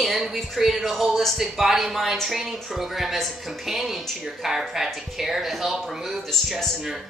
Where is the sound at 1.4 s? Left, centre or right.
Centre.